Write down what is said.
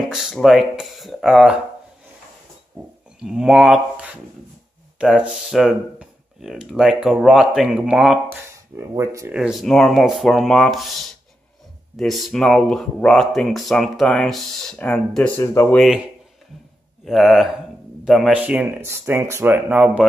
Like a mop that's like a rotting mop, which is normal for mops. They smell rotting sometimes, and this is the way the machine stinks right now.